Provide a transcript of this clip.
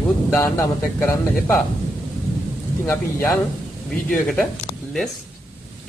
එකකුත් දාන්න අමතක කරන්න එපා. ඉතින් අපි යන් වීඩියෝ එකට. Let's.